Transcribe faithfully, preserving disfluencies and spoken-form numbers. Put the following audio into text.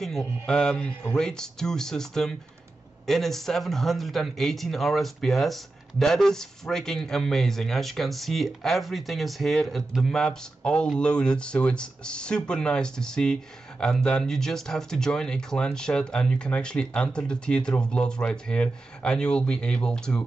Um, Raids two system in a seven hundred eighteen R S P S. That is freaking amazing. As you can see, everything is here, the map's all loaded, so it's super nice to see. And then you just have to join a clan chat and you can actually enter the Theater of Blood right here, and you will be able to